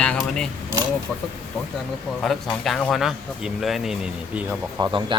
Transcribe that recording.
จานครับวันนี้ โอ้ขอสักสองจานก็พอ ขอสักสองจานก็พอเนาะอิ่มเลยนี่นี่นี่พี่เขาบอกขอสองจาน.